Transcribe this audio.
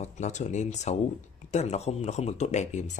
nó trở nên xấu, tức là nó không được tốt đẹp thì làm sao.